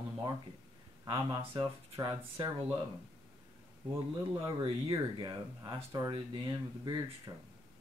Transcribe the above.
The market. I myself have tried several of them. Well, a little over a year ago, I started in with the beard struggle.